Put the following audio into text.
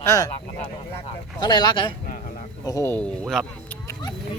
ข้างในรักนะ โอ้โหครับ